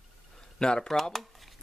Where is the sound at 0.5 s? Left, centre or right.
Left.